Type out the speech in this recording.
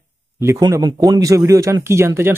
লিখুন এবং কোন বিষয়ে ভিডিও চান, কি জানতে চান।